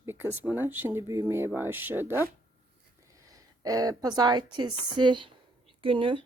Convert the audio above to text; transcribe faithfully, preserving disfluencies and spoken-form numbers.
Bir kısmını şimdi büyümeye başladı. Ee, pazartesi günü.